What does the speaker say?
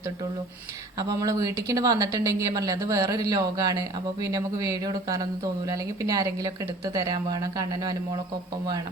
എടുത്തിട്ടുള്ളൂ. അപ്പോൾ നമ്മൾ വീട്ടിലേക്ക് വന്നിട്ടുണ്ടെങ്കിൽ പറഞ്ഞില്ലേ, അത് വേറൊരു ലോകമാണ്. അപ്പോൾ പിന്നെ നമുക്ക് വീഡിയോ എടുക്കാനൊന്നും തോന്നൂല. അല്ലെങ്കിൽ പിന്നെ ആരെങ്കിലുമൊക്കെ എടുത്ത് തരാൻ വേണം, കണ്ണനും അനുമോളൊക്കെ ഒപ്പം വേണം.